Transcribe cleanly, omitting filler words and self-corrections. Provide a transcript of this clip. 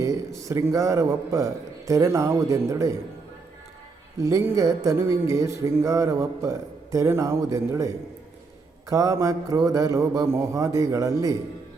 ಶೃಂಗಾರವಪ್ಪ ತೆರೆನಾವುದೆಂದಡೆ, ಲಿಂಗ ತನುವಿಂಗೆ ಶೃಂಗಾರವಪ್ಪ ತೆರೆನಾವುದೆಂದಡೆ, ಕಾಮ ಕ್ರೋಧ ಲೋಭ ಮೋಹಾದಿಗಳಲ್ಲಿ.